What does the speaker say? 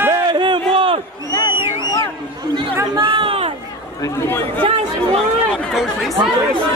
Let him walk! Let him walk! Come on! Just one!